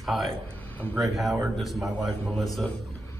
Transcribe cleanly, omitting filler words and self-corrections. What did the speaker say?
Hi, I'm Greg Howard. This is my wife, Melissa.